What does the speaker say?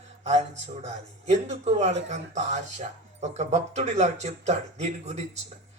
ఆయన చూడాలి. ఎందుకు వాళ్ళకి అంత ఆశ? ఒక భక్తుడు ఇలా చెప్తాడు దీని గురించి.